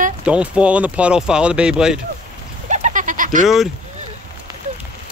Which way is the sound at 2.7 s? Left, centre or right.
Right.